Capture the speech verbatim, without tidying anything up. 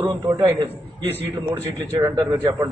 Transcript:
గౌరవంతో ఆయన ఈ సీట్లు మూడు సీట్లు ఇచ్చాడు అంటారు మీరు చెప్పండి.